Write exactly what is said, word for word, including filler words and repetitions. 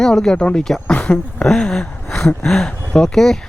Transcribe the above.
അവൾ കേട്ടോണ്ടിരിക്കാം. ഓക്കെ.